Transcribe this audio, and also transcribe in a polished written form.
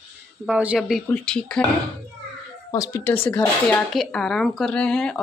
बाबूजी अब बिल्कुल ठीक है, हॉस्पिटल से घर पे आके आराम कर रहे हैं।